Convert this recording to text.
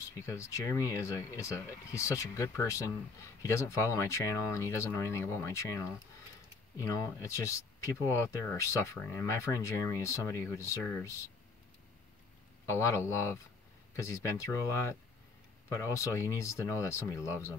Because Jeremy he's such a good person. He doesn't follow my channel and he doesn't know anything about my channel. You know, it's just people out there are suffering, and my friend Jeremy is somebody who deserves a lot of love because he's been through a lot, but also he needs to know that somebody loves him.